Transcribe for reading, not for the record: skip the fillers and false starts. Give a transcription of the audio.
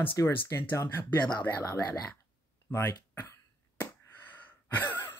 Stewart's skin tone, blah, blah, blah, blah, blah, blah. Like,